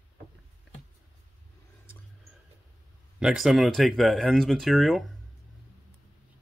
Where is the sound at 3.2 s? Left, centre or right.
Centre.